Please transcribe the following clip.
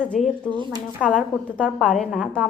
যেহেতু মানে কালার করতে তো আর পারে না, তো।